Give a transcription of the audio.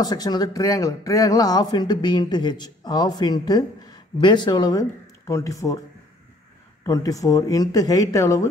Section வந்து triangle. Triangle half into B into H. Half into base எவ்வளவு? 24. 24 into height எவ்வளவு?